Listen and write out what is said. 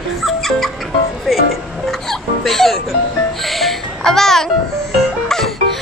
Fake. Fake. Abang.